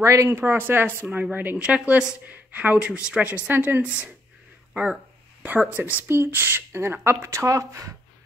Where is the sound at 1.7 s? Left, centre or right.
Centre.